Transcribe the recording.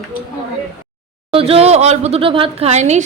তোজো অল্প দুটো ভাত খায়নি।